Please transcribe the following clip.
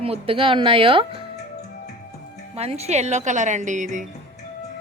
ముద్దుగా ఉన్నాయో. మంచి ఎల్లో కలర్ అండి ఇది.